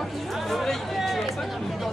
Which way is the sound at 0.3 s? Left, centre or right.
Centre.